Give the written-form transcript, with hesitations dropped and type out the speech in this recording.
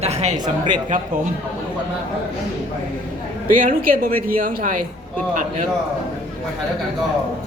ได้สำเร็จครับผม ขอบคุณทุกคนมากครับ เป็นไงลูกเกมบนเวทีน้องชายอึดอัดนะครับ ก็มวยไทยด้วยกันก็